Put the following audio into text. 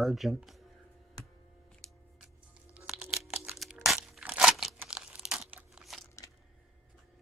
Argent.